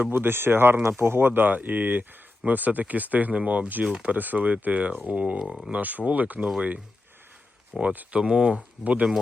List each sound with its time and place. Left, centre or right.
0.0 s speech: right
7.8 s speech: right